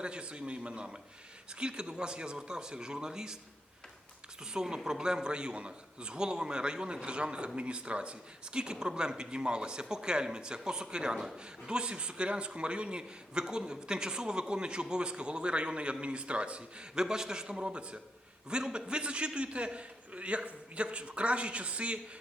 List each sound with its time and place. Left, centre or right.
0.0 s a man's voice: right
4.4 s a man's voice: centre